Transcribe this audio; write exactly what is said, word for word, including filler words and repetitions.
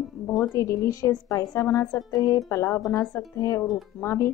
बहुत ही डिलीशियस पायसा बना सकते हैं, पुलाव बना सकते हैं और उपमा भी।